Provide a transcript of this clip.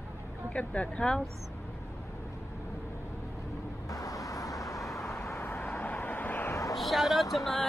Look at that house. Shout out to my